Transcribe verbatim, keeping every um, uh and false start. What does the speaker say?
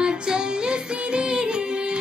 चल्यो।